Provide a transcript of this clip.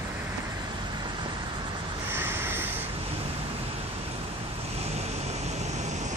(no speech)